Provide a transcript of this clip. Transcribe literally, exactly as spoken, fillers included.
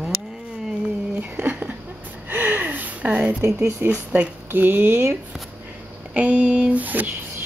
I think this is the gift, and he.